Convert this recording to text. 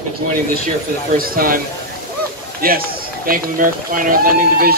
Joining this year for the first time. Yes, Bank of America Fine Art Lending Division.